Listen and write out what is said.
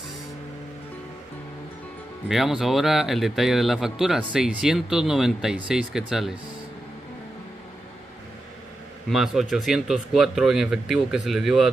Veamos ahora el detalle de la factura, 696 quetzales. Más 804 en efectivo que se le dio a